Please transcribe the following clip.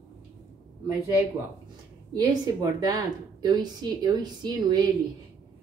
Mas é igual. E esse bordado, eu ensino ele.